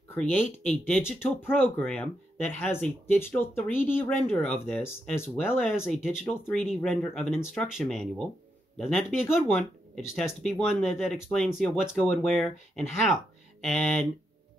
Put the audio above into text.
Create a digital program that has a digital 3D render of this, as well as a digital 3D render of an instruction manual. Doesn't have to be a good one. It just has to be one that explains, you know, what's going where and how. And